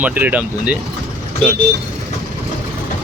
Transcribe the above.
మట్టి రేట్ అమ్ముతుంది చూడండి.